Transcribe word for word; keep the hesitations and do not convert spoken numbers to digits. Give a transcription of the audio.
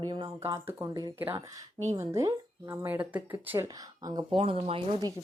முடியும்னு அவன் காத்து கொண்டிருக்கிறான். நீ வந்து நம்ம இடத்துக்கு செல். அங்கே போனதும் அயோத்திக்கு.